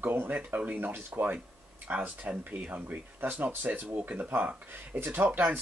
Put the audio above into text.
Gauntlet, only not as quite as 10p hungry. That's not to say it's a walk in the park. It's a top-down